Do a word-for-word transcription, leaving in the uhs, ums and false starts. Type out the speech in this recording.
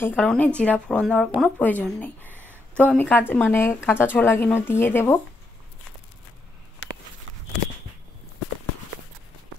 সেই কারণে জিরা ফোড়ন দেওয়ার কোনো প্রয়োজন নেই। তো আমি কাঁচা মানে কাঁচা ছোলাগুলো দিয়ে দেবো।